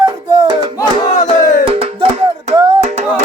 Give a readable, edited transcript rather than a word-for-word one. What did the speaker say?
Mahadev.